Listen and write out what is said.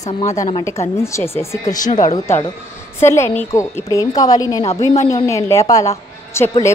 సమాధానం అంటే కన్విన్స్ చేసేసి కృష్ణుడు అడుగుతాడు, సర్లే నీకు ఇప్పుడు ఏం కావాలి, నేను అభిమన్యుడిని నేను లేపాలా చెప్పు.